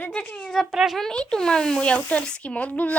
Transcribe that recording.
Serdecznie zapraszam i tu mamy mój autorski moduł.